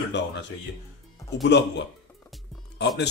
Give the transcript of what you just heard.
अंडा होना चाहिए, उबला हुआ। आपने।